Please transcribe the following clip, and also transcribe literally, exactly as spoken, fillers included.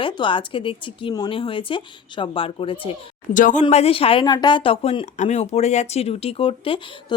তো আজকে দেখছি কি মনে হয়েছে সব বার করেছে। যখন বাজে সাড়ে নটা তখন আমি ওপরে যাচ্ছি রুটি করতে। তো।